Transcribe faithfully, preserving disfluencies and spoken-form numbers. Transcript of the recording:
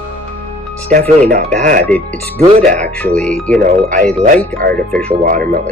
It's definitely not bad. It, it's good, actually. You know, I like artificial watermelon.